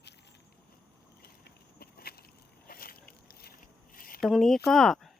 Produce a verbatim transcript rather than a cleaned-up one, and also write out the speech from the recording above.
ตรงนี้ก็